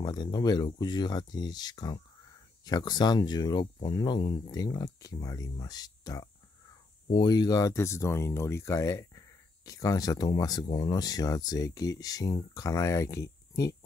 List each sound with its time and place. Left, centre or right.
0.0 s speech: centre